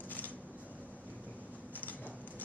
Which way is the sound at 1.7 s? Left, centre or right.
Left.